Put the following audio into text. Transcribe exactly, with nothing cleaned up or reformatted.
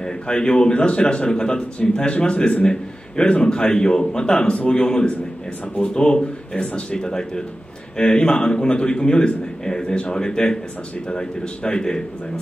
開業を目指していらっしゃる方たちに対しましてですね、いわゆるその開業、またあの創業のですね、サポートをさせていただいていると。今、あのこんな取り組みをですね、全社を挙げてさせていただいている次第でございます。